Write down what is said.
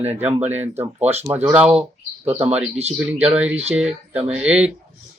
અને જેમ બને એમ તમે ફોર્સમાં જોડાવો તો તમારી ડિસિપ્લિન જળવાઈ રહેશે. તમે એક.